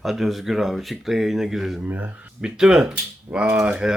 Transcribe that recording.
Hadi Özgür abi, çık da yayına girelim ya. Bitti mi? Vay, helal.